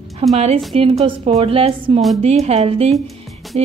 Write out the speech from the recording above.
हमारी स्किन को spotless, smoothie, healthy.